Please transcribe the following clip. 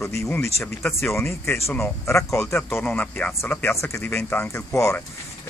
Di 11 abitazioni che sono raccolte attorno a una piazza, la piazza che diventa anche il cuore.